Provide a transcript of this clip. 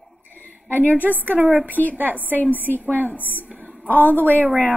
And you're just going to repeat that same sequence all the way around.